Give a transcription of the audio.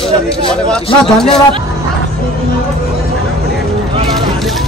ल धन्यवाद।